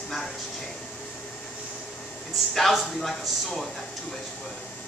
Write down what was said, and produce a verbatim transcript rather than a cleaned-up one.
Marriage chain. It stabs me like a sword, that two-edged word.